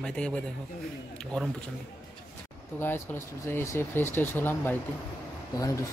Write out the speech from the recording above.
বাড়ি থেকে দেখো গরম প্রচণ্ড। তো গাইস, কলেজ এসে ফ্রেশ ট্রেশ হলাম বাড়িতে, তো ওখানে একটু।